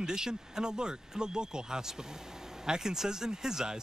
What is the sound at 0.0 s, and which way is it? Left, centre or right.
Speech, right.